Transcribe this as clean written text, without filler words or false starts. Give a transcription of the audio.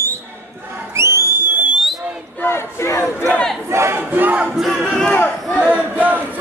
Save the children!